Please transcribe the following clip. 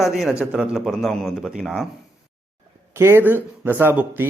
நட்சத்திரத்தில் பிறந்தவங்க வந்து பார்த்தீங்கன்னா கேது தசாபுக்தி.